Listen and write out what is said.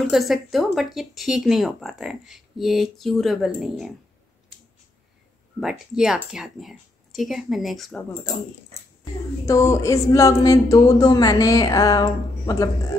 कर सकते हो, बट ये ठीक नहीं हो पाता है, ये क्यूरेबल नहीं है, बट ये आपके हाथ में है, ठीक है। मैं नेक्स्ट ब्लॉग में बताऊंगी। तो इस ब्लॉग में दो दो मैंने मतलब।